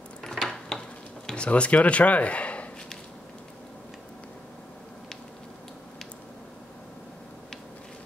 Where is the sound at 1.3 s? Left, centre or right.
Left.